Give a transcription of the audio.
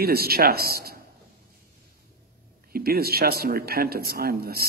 His chest. He beat his chest in repentance. I am the